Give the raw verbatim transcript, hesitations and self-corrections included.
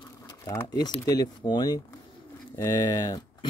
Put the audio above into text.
Tá? Esse telefone é...